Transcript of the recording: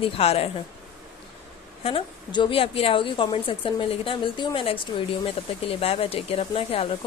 दिखा रहे हैं, है ना। जो भी आपकी राय होगी कमेंट सेक्शन में लिखना। मिलती हूँ मैं नेक्स्ट वीडियो में, तब तक के लिए bye bye, take care, अपना ख्याल रखो।